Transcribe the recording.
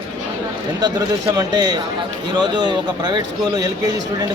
ఎంత దురదృష్టం అంటే ఈరోజు ఒక private school LKG student.